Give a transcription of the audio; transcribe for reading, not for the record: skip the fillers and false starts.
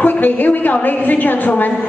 Quickly, here we go, ladies and gentlemen.